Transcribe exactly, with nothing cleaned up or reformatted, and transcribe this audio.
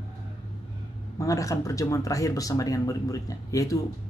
Mengadakan perjamuan terakhir bersama dengan murid-muridnya, yaitu.